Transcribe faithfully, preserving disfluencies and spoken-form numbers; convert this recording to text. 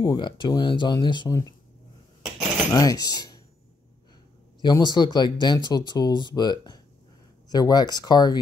We got two ends on this one. Nice. They almost look like dental tools, but they're wax carving.